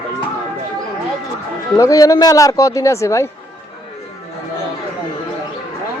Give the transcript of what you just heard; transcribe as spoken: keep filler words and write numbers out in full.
লোকে যেন মেলার কদিন আছে ভাই?